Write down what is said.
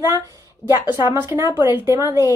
Ya, o sea, más que nada por el tema de